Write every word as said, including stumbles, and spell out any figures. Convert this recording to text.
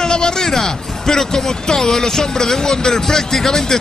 La barrera, pero como todos los hombres de Wanderers prácticamente.